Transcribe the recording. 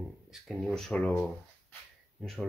Es que ni un solo.